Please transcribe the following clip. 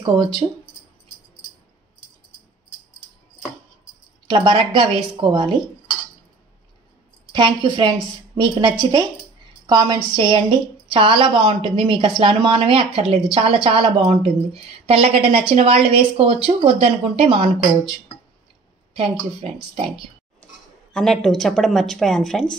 వేసుకోవచ్చు. ఇట్లా బరగ్గా వేసుకోవాలి. Thank you friends. మీకు నచ్చితే కామెంట్స్ చేయండి. చాలా బాగుంటుంది, మీకు అసలు అనుమానమే అక్కర్లేదు, చాలా చాలా బాగుంటుంది. తెల్లగడ్డ నచ్చిన వాళ్ళు వేసుకోవచ్చు, వద్దనుకుంటే మానుకోవచ్చు. Thank you friends, thank you. అన్నట్టు చెప్పడం మర్చిపోయాను ఫ్రెండ్స్.